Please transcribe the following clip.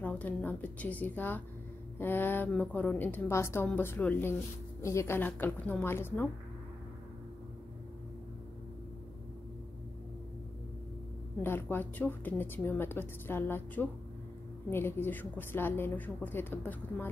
የሰራሁትን አምጥቼ እዚህ ጋር መኮሮኒ እንትን ፓስታውን በስሎልኝ እየቀላቀልኩት ነው ማለት ነው። እንዳልኳችሁ ድንች የሚሆን መጥበስ ትችላላችሁ። እኔ ለጊዜው ሽንኩርት ስላለኝ ነው ሽንኩርት የጠበስኩት ማለት።